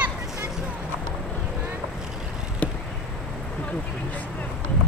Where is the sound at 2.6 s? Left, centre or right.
Left.